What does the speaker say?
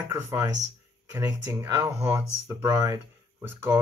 Sacrifice connecting our hearts, the bride, with God.